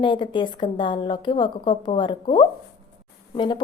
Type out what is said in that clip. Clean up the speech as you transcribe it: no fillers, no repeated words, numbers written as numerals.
అయితే తీసుకున్న దానిలోకి 1 కప్పు వరకు మినప.